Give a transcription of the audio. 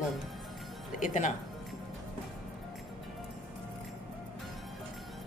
बूंद इतना।